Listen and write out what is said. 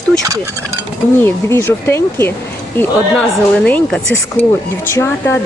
Штучки, ні, дві жовтенькі і одна зелененька. Це скло, дівчата.